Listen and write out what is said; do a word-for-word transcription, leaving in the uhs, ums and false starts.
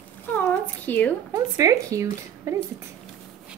Oh, that's cute. That's very cute. What is it?